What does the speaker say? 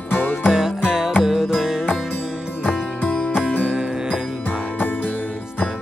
Aus der Erde drin, meine Bürste.